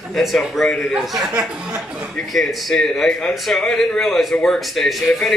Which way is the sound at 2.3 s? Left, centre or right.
Centre.